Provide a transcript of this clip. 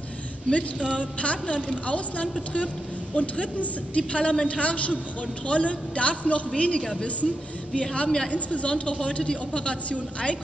mit Partnern im Ausland betrifft. Und drittens, die parlamentarische Kontrolle darf noch weniger wissen. Wir haben ja insbesondere heute die Operation